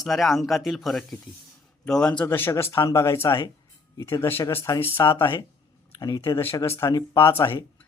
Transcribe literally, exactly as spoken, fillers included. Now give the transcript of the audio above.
असणाऱ्या अंकातील फरक किती? दोघांचं दशकस्थान बघायचं आहे. इथे दशकस्थानी सात आहे आणि इथे दशकस्थानी पाच आहे.